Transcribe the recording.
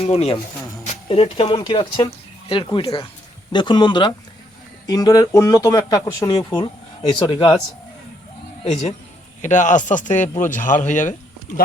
Syngonium rate কেমন কি রাখছেন? এটা 20 টাকা। দেখুন বন্ধুরা, ইনডোরের অন্যতম একটা আকর্ষণীয় ফুল, এই সরি গাছ, এই যে এটা আস্তে আস্তে পুরো ঝাড় হয়ে যাবে।